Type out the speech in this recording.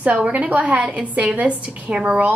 So we're going to go ahead and save this to camera roll.